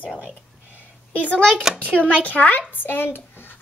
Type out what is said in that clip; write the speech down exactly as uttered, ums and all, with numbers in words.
These are like, these are like two of my cats, and.